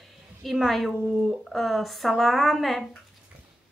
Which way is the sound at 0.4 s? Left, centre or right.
Centre.